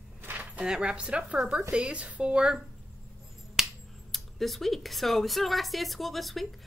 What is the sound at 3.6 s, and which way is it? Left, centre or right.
Finger snapping, centre.